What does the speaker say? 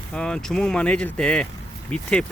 주먹만 해질 때 밑에.